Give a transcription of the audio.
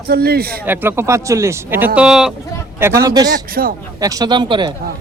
1,45,000। এটা তো এখনো বেশ 100 দাম করে।